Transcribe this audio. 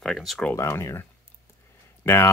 If I can scroll down here. Now,